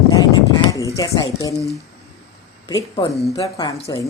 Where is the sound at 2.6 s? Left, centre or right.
Centre.